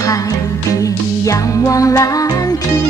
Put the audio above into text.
海边仰望蓝天。